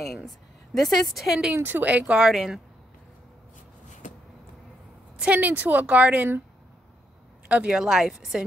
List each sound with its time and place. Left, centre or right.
0.0 s a woman's voice: centre
1.5 s a woman's voice: right
2.1 s speech: centre
5.1 s a woman's voice: right
7.4 s a woman's voice: centre